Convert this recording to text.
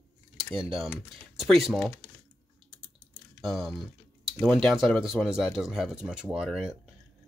And it's pretty small. The one downside about this one is that it doesn't have as much water in it.